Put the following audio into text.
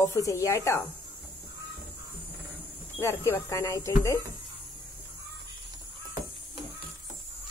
Of ചെയ്യാട്ടോ. ഇറക്കി വെക്കാനായിട്ടുണ്ട്.